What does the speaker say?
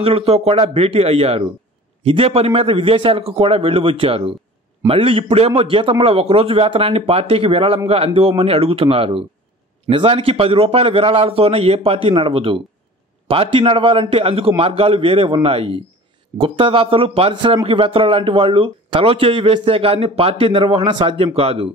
ఆంధ్రులతో కూడా భేటీ అయ్యారు. ఇదే పని మీద విదేశాలకు కూడా వెళ్ళి వచ్చారు. మళ్ళీ ఇప్పుడేమో జీతంలో ఒకరోజు వేతనాన్ని పార్టీకి విరాళంగా అందివ్వమని అడుగుతున్నారు. నిజానికి 10 రూపాయల విరాళాలతోనే ఏ పార్టీ నడవదు. పార్టీ నడవాలంటే అందుకు మార్గాలు వేరే ఉన్నాయి. గుప్తదాతలు, పారిశ్రామికవేత్తలు లాంటి వాళ్ళు తలో చేయి వేస్తే గానీ పార్టీ నిర్వహణ సాధ్యం కాదు.